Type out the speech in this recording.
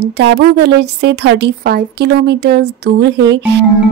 Abu village से 35 kilometres दूर है।